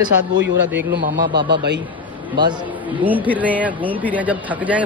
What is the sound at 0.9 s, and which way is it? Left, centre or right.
Speech, right.